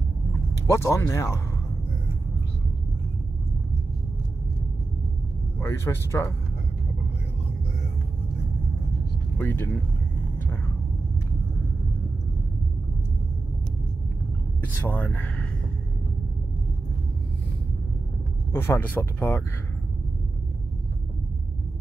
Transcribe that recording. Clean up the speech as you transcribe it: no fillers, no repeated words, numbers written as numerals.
What's on now? Where are you supposed to drive? Probably along there, I think. Well, you didn't. So. It's fine. We'll find a spot to park.